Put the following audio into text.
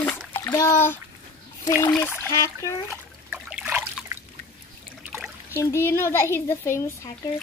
The famous hacker. Do you know that he's the famous hacker?